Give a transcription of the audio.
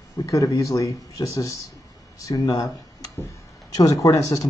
We could have easily just as soon chose a coordinate system.